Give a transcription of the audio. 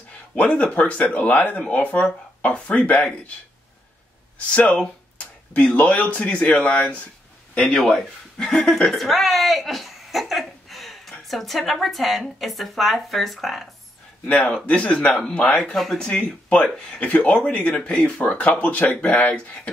One of the perks that a lot of them offer are free baggage. So, be loyal to these airlines and your wife. That's right. So tip number 10 is to fly first class. Now, this is not my cup of tea, but if you're already going to pay for a couple check bags and